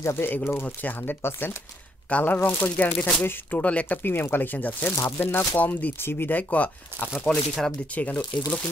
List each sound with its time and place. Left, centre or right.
0.0 s speech: left
0.7 s speech: left
1.2 s speech: left
2.0 s speech: left
4.0 s speech: left
5.3 s speech: left
5.6 s speech: left
5.9 s speech: left
7.2 s speech: centre
7.9 s speech: left